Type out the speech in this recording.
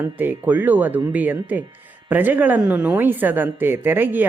ಕೊಳ್ಳುವ ದುಂಬಿಯಂತೆ, ಪ್ರಜೆಗಳನ್ನು ನೋಯಿಸದಂತೆ ತೆರಗಿಯ.